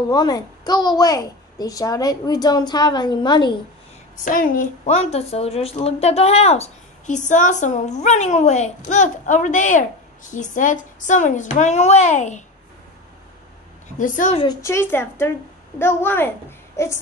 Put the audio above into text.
Woman. "Go away," they shouted. "We don't have any money." Suddenly, one of the soldiers looked at the house. He saw someone running away. "Look over there," he said. "Someone is running away." The soldiers chased after the woman. It's